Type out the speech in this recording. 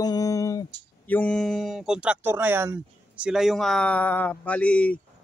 Yung contractor na yan, sila yung bali.